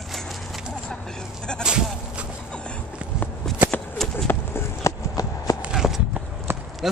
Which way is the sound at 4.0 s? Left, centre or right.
Centre.